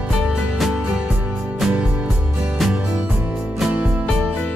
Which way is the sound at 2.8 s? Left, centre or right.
Right.